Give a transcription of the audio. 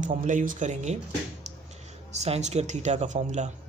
Formula use करेंगे sine square theta का formula.